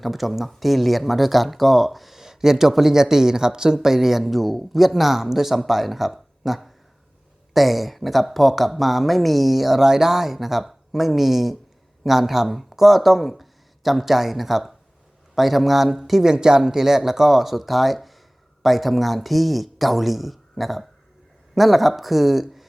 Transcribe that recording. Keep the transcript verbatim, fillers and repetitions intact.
ท่านผู้ชมเนาะที่เรียนมาด้วยกันก็เรียนจบปริญญาตรีนะครับ ซึ่งไปเรียนอยู่เวียดนามด้วยซ้ำไปนะครับนะ แต่นะครับพอกลับมาไม่มีรายได้นะครับ ไม่มี งานทำก็ต้อง จำใจนะครับ ไปทำงานที่เวียงจันทน์ทีแรกแล้วก็สุดท้าย ไปทำงานที่เกาหลีนะครับ นั่นแหละครับคือ